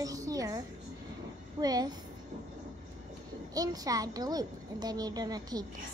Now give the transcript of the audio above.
Here with inside the loop, and then you're gonna take